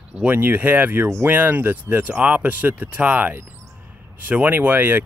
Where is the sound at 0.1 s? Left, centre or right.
Right.